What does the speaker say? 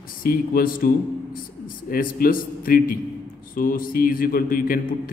C equals to S plus 3T. So C is equal to, you can put.